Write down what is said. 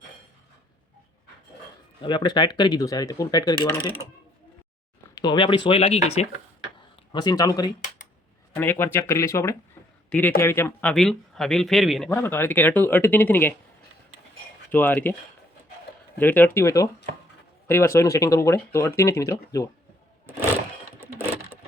હવે આપણે ટાઈટ કરી દીધું છે. આ રીતે ફૂલ ટાઈટ કરી દેવાનું છે. તો હવે આપણી સોય લાગી ગઈ છે. મશીન ચાલુ કરી અને એકવાર ચેક કરી લઈશું આપણે ધીરેથી. આવી રીતે આમ આ વ્હીલ ફેરવી અને બરાબર. તો આ રીતે કંઈ અટતી નથી ને ક્યાંય? જો આ રીતે, જો રીતે અટતી હોય તો ફરીવાર સોયનું સેટિંગ કરવું પડે. તો અટતી નથી મિત્રો, જુઓ.